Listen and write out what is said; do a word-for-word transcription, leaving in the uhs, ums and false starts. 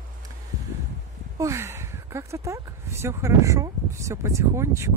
Ой, как-то так, все хорошо, все потихонечку.